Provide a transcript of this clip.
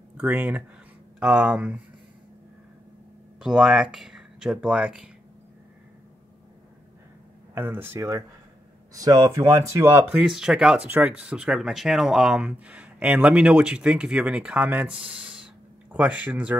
Green, black, jet black, and then the sealer. So if you want to, please check out, subscribe to my channel, and let me know what you think if you have any comments, questions, or